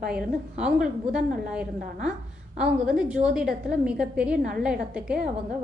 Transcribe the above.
இருந்து அவங்களுக்கு புதன் நல்லா இருந்தானா அவங்க வந்து ஜோதிடத்தில் மிகப்பெரிய நல்ல இடத்துக்கே அவங்க.